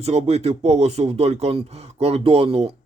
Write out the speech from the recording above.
Зробити полосу вдоль кордону.